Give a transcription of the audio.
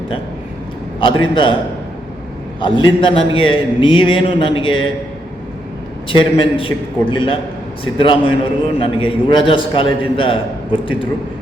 ಅಂತ. ಆದ್ದರಿಂದ ಅಲ್ಲಿಂದ ನನಗೆ ನೀವೇನು ನನಗೆ ಚೇರ್ಮನ್ಶಿಪ್ ಕೊಡಲಿಲ್ಲ. ಸಿದ್ದರಾಮಯ್ಯನವರು ನನಗೆ ಯುವರಾಜಾಸ್ ಕಾಲೇಜಿಂದ ಬರ್ತಿದ್ದರು.